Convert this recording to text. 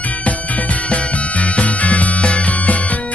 (no speech)